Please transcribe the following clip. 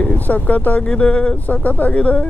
ಸಖತ್ತಾಗಿದೆ, ಸಖತ್ತಾಗಿದೆ.